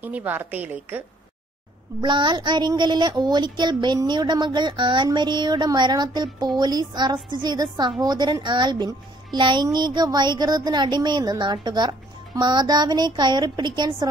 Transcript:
ഇനി വാർത്തയിലേക്ക്. ബ്ലാൽ അരിങ്കലിലെ ഓലിക്കൽ ബെന്നിയുടെ മകൾ ആൻമരിയയുടെ മരണത്തിൽ പോലീസ് അറസ്റ്റ് ചെയ്ത സഹോദരൻ ആൽബിൻ ലൈംഗിക വൈകൃതത്തിനടിമയെന്ന് നാട്ടുകാർ. മാതാവിനെ കയറിപ്പിടിക്കാൻ